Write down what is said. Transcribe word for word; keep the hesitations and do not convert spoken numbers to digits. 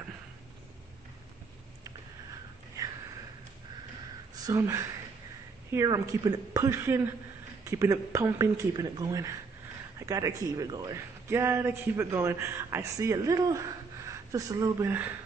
So I'm here, I'm keeping it pushing, keeping it pumping, keeping it going. I gotta keep it going. Gotta keep it going. I see a little, just a little bit.